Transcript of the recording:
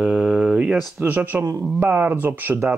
Jest rzeczą bardzo przydatną.